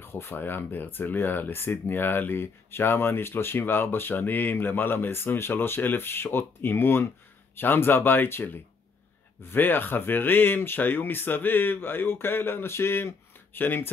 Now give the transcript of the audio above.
חוף הים בהרצליה, לסידני עלי, שם אני 34 שנים, למעלה מ-23 אלף שעות אימון, שם זה הבית שלי. והחברים שהיו מסביב היו כאלה אנשים שנמצאים.